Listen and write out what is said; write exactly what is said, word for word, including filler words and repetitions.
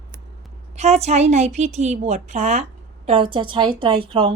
ถ้าใช้ในพิธีบวชพระ เราจะใช้ไตรครอง